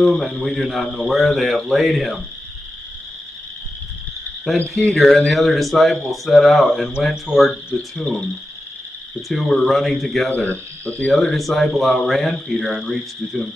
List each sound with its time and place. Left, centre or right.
0.0 s speech: centre
4.6 s speech: centre
9.3 s speech: centre